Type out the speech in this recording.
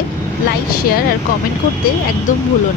Like, share আর comment করতে একদম ভুলো না।